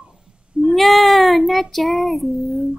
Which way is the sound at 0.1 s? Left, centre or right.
Centre.